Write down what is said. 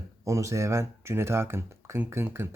Onu seven Cüneyt Arkın. Kın kın kın.